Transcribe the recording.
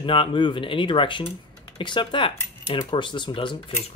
Not move in any direction except that. And of course this one doesn't, feels